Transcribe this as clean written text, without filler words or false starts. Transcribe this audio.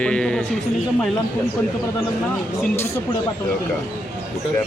शिवसेनेच्या महिलांकडून पंतप्रधानांना सिंदूरचं पुढे पाठवलं. का कुठल्या?